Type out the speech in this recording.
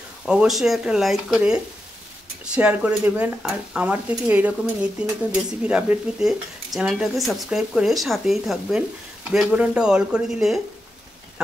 অবশ্যই একটা লাইক করে শেয়ার করে দেবেন। আর আমার থেকে এইরকমই নিত্য নতুন রেসিপির আপডেট পেতে চ্যানেলটাকে সাবস্ক্রাইব করে সাথেই থাকবেন। বেল বাটনটা অল করে দিলে।